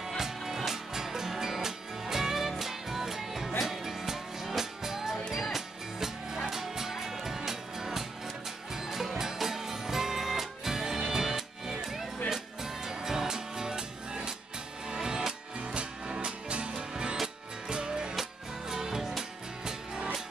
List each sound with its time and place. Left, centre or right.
0.6 s music: centre